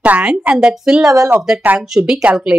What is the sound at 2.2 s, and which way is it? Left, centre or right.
Speech, right.